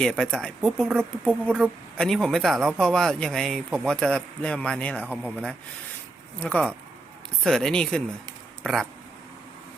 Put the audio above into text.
ไปจ่ายปุ๊บปุ๊บปุ๊บปุ๊บปุ๊บปุ๊บอันนี้ผมไม่จ่ายแล้วเพราะว่ายังไงผมก็จะเล่นประมาณนี้แหละของผมนะ แล้วก็ search ไอ้นี่ขึ้นมา ปรับ